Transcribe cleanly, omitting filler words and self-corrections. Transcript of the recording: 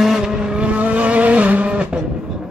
(no speech)